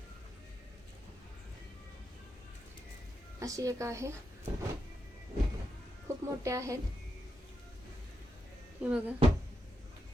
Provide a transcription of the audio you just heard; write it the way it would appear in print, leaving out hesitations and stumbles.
अशी एक आहे, खूप मोठे आहेत. हे बघा.